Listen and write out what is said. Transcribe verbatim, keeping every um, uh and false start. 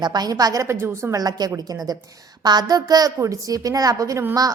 അപ്പം അതിന് പകരം ഇപ്പം ജ്യൂസും വെള്ളമൊക്കെയാണ് കുടിക്കുന്നത്. അപ്പം അതൊക്കെ കുടിച്ച് പിന്നെ അപ്പോഴേക്കും ഉമ്മ.